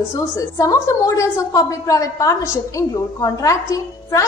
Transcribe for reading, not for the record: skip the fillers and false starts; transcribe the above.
Resources. Some of the models of public-private partnership include contracting,